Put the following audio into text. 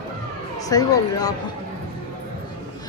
सही बोल रहे हो आप।